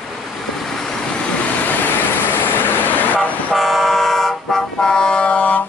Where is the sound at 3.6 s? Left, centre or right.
Centre; by 5.6 s left.